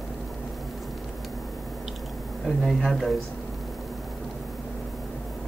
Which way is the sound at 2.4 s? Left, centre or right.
Centre.